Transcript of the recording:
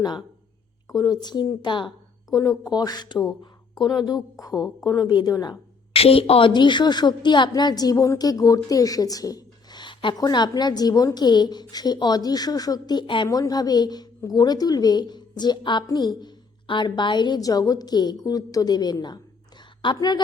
না, কোনো চিন্তা, কোনো কষ্ট, কোনো দুঃখ, কোনো বেদনা। সেই অদৃশ্য শক্তি আপনার জীবনকে গড়তে এসেছে। এখন আপনার জীবনকে সেই অদৃশ্য শক্তি এমনভাবে গড়ে তুলবে যে আপনি আর বাইরের জগৎকে গুরুত্ব দেবেন না। আপনার।